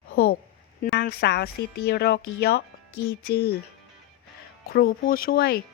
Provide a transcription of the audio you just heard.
6. นางสาวซิตีรอกิเยาะ กีจือ ครูผู้ช่วย